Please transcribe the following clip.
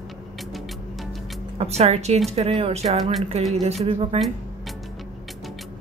अब side change करें और 4 मिनट के लिए इधर से भी पकाएं।